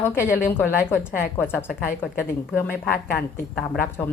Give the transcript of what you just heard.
โอเค อย่าลืมกดไลค์ กดแชร์ กด Subscribe กดกระดิ่งเพื่อไม่พลาดการติดตามรับชม